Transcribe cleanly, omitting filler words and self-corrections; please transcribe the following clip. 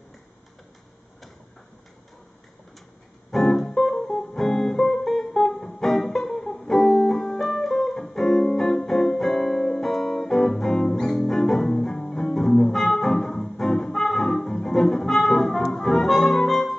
(no speech)